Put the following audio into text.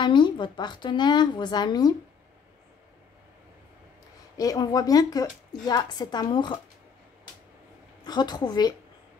Votre partenaire, vos amis. Et on voit bien qu'il y a cet amour retrouvé.